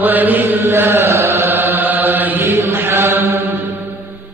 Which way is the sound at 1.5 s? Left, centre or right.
Right.